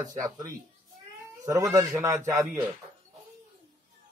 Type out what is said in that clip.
Shastri, सर्वदर्शनाचार्य.